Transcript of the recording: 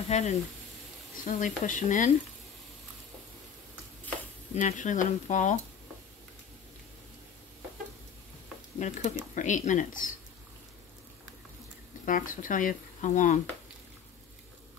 Ahead and slowly push them in. Naturally let them fall. I'm going to cook it for 8 minutes. The box will tell you how long.